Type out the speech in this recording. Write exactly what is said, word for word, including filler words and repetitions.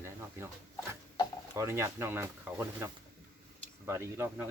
แน่นอนพี่น้อง ขออนุญาตพี่น้องนางเขาคนพี่น้อง สบายดีอีกรอบพี่น้อง.